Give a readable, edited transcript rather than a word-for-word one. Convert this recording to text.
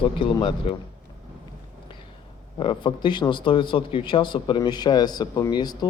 100 км. Фактично 100% часу переміщаюся по місту.